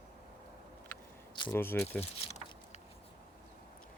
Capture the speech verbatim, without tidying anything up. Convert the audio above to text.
Ложити.